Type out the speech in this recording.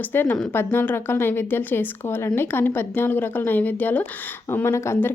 వస్తే 14 రకాల నైవేద్యాలు చేసుకోవాలండి. కానీ 14 రకాల నైవేద్యాలు మనకు అందరికి.